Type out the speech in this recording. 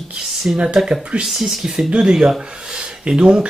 C'est une attaque à plus 6 qui fait 2 dégâts. Et donc,